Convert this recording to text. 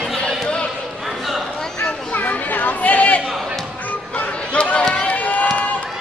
1 minute.